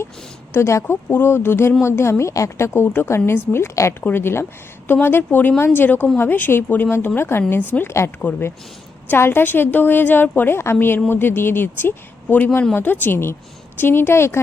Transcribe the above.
তো দেখো, পুরো দুধের মধ্যে আমি একটা কৌটো condense milk add করে দিলাম। তোমাদের পরিমাণ যেরকম হবে সেই পরিমাণ তোমরা condense milk add করবে। চালটা সেদ্ধ হয়ে যাওয়ার পরে আমি এর মধ্যে দিয়ে দিচ্ছি পরিমাণ মতো চিনি। চিনিটা এখানে।